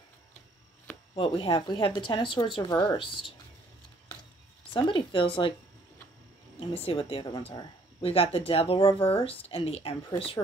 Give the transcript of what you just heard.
What we have? We have the Ten of Swords reversed. Somebody feels like, let me see what the other ones are. We got the Devil reversed and the Empress.